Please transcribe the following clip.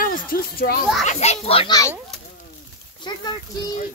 Was too strong. I said Fortnite. Trick or treat.